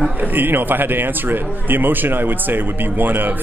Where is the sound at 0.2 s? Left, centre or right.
Right.